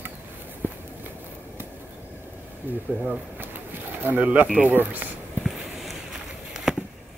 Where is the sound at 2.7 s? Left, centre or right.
Right.